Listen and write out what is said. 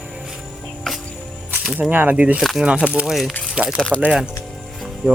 Minsan nga, nadidiskarte na lang sa buhay eh. Kahit sa palayan.